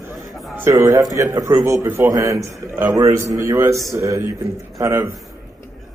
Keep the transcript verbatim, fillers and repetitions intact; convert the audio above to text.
So we have to get approval beforehand, uh, whereas in the U S, uh, you can kind of